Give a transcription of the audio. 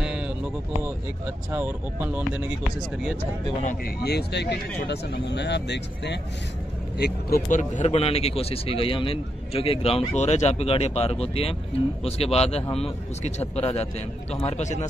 लोगों को एक अच्छा और ओपन लोन देने की कोशिश करी है छत पे बना के। ये उसका एक छोटा सा नमूना है, आप देख सकते हैं। एक प्रॉपर घर बनाने की कोशिश की गई है हमने, जो कि एक ग्राउंड फ्लोर है जहाँ पे गाड़ियाँ पार्क होती हैं। उसके बाद हम उसकी छत पर आ जाते हैं। तो हमारे पास इतना।